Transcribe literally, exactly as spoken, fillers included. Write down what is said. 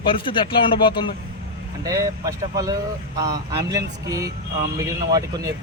పరిస్థితి ఎట్లా ఉండబోతుంది? అంటే first of all అంబులెన్స్కి మిగిలిన వాటికి కొన్ని.